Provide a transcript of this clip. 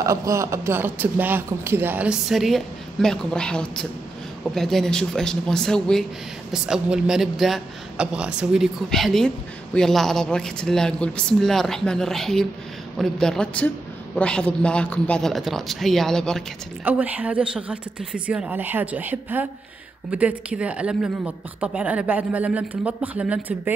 أبغى أبدأ أرتب معاكم كذا على السريع، معكم راح أرتب وبعدين نشوف إيش نبغى نسوي. بس أول ما نبدأ أبغى أسوي لي كوب حليب، ويلا على بركة الله نقول بسم الله الرحمن الرحيم ونبدأ نرتب، وراح أضب معاكم بعض الأدراج. هيا على بركة الله. أول حاجة شغلت التلفزيون على حاجة أحبها وبديت كذا ألملم المطبخ. طبعا أنا بعد ما لملمت المطبخ لملمت البيت.